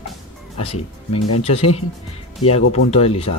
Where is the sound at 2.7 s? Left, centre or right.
Left.